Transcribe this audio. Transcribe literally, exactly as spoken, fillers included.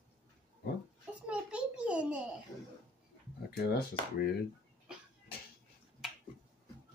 What? It's my baby in it. Okay, that's just weird.